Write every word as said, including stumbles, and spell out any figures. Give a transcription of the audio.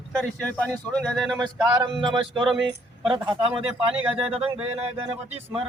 करिष्ये. पाणी सोडून द्यायचंय. नमस्कारम नमस्करोमी. परत हातामध्ये पाणी घ्यायचंय. तदंग गणपती स्मरण.